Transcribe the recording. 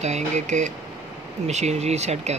बताएंगे कि machine reset कैसे।